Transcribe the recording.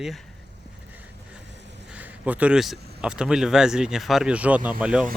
Повторюсь, автомобіль весь в рідній фарбі, жодного мальованого.